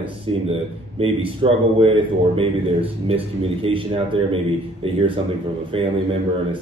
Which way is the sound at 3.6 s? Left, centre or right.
Centre.